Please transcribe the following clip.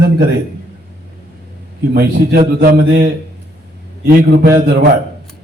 करेल की म्हैशीच्या दुधामध्ये 1 रुपया दरवाढ.